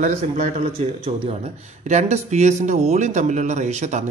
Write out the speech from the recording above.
വളരെ സിമ്പിളായിട്ടുള്ള ചോദ്യമാണ്. രണ്ട് സ്പിയേഴ്സിന്റെ വോളിയം തമ്മിലുള്ള റേഷ്യോ.